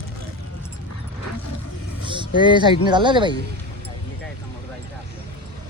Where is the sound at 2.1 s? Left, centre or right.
Centre.